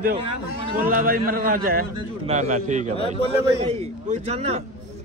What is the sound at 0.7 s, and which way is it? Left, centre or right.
A man's voice, right.